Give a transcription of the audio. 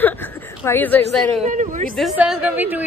Why are you so excited? This time it's gonna be too